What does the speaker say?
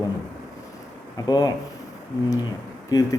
പോകുന്നത്. അപ്പോൾ കീർത്തി.